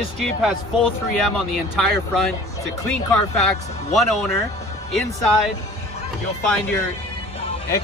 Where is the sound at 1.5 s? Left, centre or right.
Centre.